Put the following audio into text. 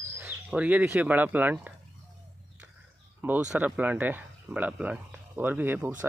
और ये देखिए बड़ा प्लांट, बहुत सारा प्लांट है, बड़ा प्लांट और भी है बहुत सारा।